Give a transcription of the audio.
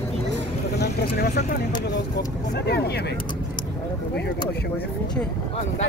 Eu não trouxe nenhuma sacolinha pra jogar os copos. Como é minha, velho? Vou jogar no chão. Depois a gente. Mano, não dá.